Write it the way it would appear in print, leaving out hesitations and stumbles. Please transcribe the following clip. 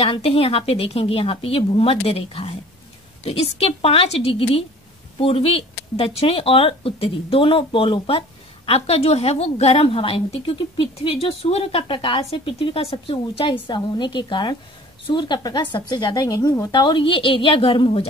जानते हैं, यहाँ पे देखेंगे, यहाँ पे ये भूमध्य रेखा है, तो इसके 5 डिग्री पूर्वी, दक्षिणी और उत्तरी दोनों पोलों पर आपका जो है वो गर्म हवाएं होती है, क्योंकि पृथ्वी जो सूर्य का प्रकाश है, पृथ्वी का सबसे ऊंचा हिस्सा होने के कारण सूर्य का प्रकाश सबसे ज्यादा यहीं होता है और ये एरिया गर्म हो जाता।